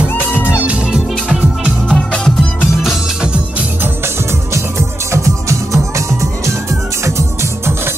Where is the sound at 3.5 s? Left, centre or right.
Right.